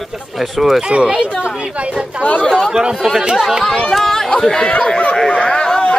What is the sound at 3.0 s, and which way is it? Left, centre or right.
Speech, centre.